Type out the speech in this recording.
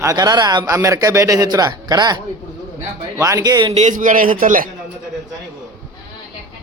ఆ కరారా, ఆ మిరకాయ బయట వేసేచ్చురా కరా. వానికి డిఎస్పి కాడ వేసేచ్చర్లే. తెలుసా నీకు?